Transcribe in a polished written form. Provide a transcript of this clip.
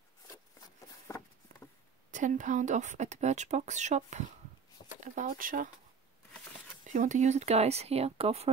£10 off at the Birchbox shop. A voucher. If you want to use it, guys, here, go for